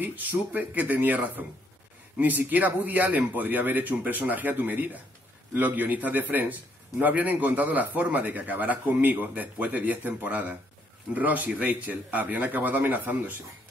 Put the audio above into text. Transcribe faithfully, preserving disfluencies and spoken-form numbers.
Supe que tenía razón. Ni siquiera Woody Allen podría haber hecho un personaje a tu medida. Los guionistas de Friends no habrían encontrado la forma de que acabaras conmigo después de diez temporadas. Ross y Rachel habrían acabado amenazándose.